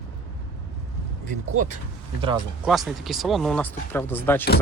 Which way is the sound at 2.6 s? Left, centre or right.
Centre.